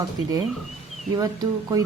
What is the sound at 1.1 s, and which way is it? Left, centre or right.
Speech, centre.